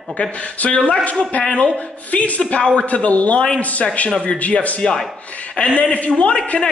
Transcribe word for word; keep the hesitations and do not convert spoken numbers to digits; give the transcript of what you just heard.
Okay, so your electrical panel feeds the power to the line section of your G F C I. And then if you want to connect